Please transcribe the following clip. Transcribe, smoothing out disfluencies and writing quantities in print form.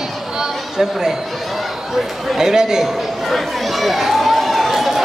Siyempre. Are you ready?